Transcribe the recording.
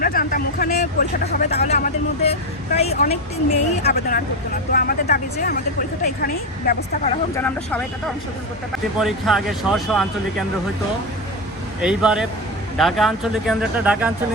আমরা জানতাম ওখানে পরীক্ষাটা হবে, তাহলে আমাদের মধ্যে প্রায় অনেক মেয়েই আবেদন আর করতো না। তো আমাদের দাবি যে আমাদের পরীক্ষাটা এখানেই ব্যবস্থা করা হোক, যেন আমরা সবাই এটাতে অংশগ্রহণ করতে পারি। পরীক্ষা আগে স্ব স্ব আঞ্চলিক কেন্দ্র হইতো, এইবারে ঢাকা আঞ্চলিক কেন্দ্রটা ঢাকা আঞ্চলিক।